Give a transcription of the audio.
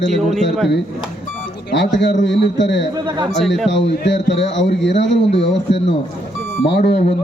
ನೋಡ್ತಾ ಇರ್ತೀವಿ. ಆಟಗಾರರು ಎಲ್ಲಿರ್ತಾರೆ ಅಲ್ಲಿ ತಾವು ಇದ್ದೇ ಇರ್ತಾರೆ. ಅವ್ರಿಗೆ ಏನಾದರೂ ಒಂದು ವ್ಯವಸ್ಥೆಯನ್ನು ಮಾಡುವ ಒಂದು.